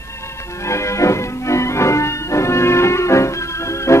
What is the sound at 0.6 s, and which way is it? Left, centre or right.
Music, left.